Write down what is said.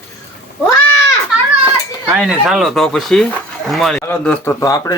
કાંઈ નહીં, ચાલો તો પછી મળી. ચાલો દોસ્તો, તો આપણે.